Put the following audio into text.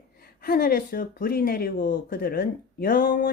하늘에서 불이 내리고 그들은 영원히.